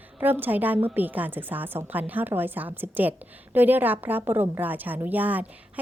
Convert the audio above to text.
เริ่มใช้ได้เมื่อปีการศึกษา 2537 โดยได้รับพระบรมราชานุญาตให้